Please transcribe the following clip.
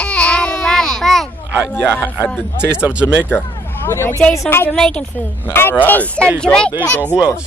I had a lot of fun. I had the taste of Jamaica. I taste some Jamaican food. All right. There you go. There you go. Who else?